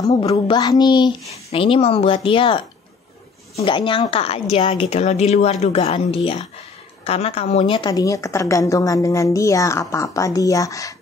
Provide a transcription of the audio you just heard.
Kamu berubah nih. Nah, ini membuat dia nggak nyangka aja gitu loh, di luar dugaan dia. Karena kamunya tadinya ketergantungan dengan dia, apa-apa dia.